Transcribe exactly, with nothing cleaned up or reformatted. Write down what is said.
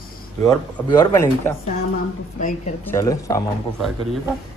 अभी और अभी और बनेगी क्या? शाम आम को फ्राई करते। चलो शाम आम को फ्राई करिएगा।